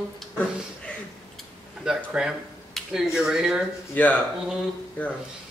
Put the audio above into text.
That cramp that you get right here. Yeah. Yeah.